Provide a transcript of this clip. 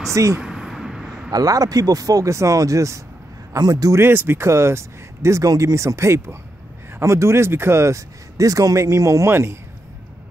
See, a lot of people focus on just, I'm going to do this because this going to give me some paper. I'm going to do this because this going to make me more money.